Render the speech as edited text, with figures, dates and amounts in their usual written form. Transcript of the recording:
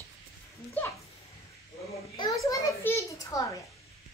Yes. It was with a few tutorial.